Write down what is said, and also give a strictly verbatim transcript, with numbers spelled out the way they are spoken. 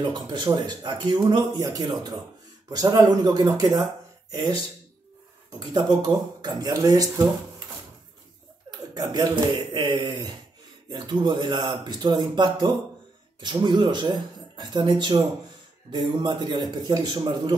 Los compresores, aquí uno y aquí el otro. Pues ahora lo único que nos queda es, poquito a poco, cambiarle esto, cambiarle eh, el tubo de la pistola de impacto, que son muy duros, ¿eh? Están hechos de un material especial y son más duros.